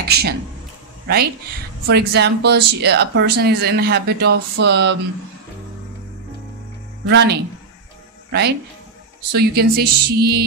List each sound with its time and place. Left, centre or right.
0.1 s speech: right
7.1 s speech: right